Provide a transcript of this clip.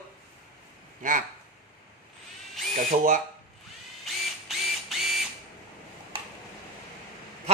Nha. Cao su á.